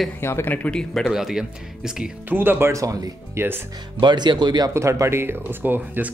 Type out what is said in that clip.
यहाँ पे connectivity better हो जाती है इसकी through the buds only. Yes, buds या कोई भी आपको थर्ड पार्टी उसको जिस।